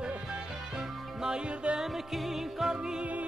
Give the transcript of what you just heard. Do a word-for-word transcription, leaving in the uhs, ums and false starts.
Նայիր դեմքին կարմիր։